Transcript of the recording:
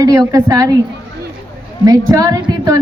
ఒక్కసారి మెజారిటీతో.